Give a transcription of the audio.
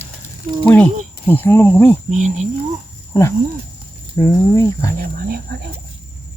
อุ้ย นี่ นี่ข้างลุ่มก็มี แม่น เห็นอยู่ น่ะ เฮ้ย มาแล้ว มาแล้ว มาแล้ว